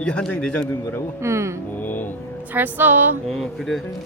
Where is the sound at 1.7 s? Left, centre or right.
Left.